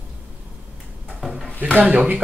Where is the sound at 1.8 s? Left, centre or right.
Right.